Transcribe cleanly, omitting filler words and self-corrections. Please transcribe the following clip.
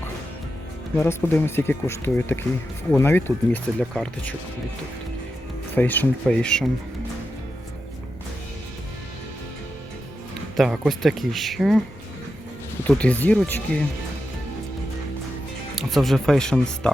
Зараз подивимося, скільки коштує такий. О, навіть тут місце для карточок. Тут. Fashion Passion. Так, ось такі ще. Тут і зірочки. Це вже Fashion Star.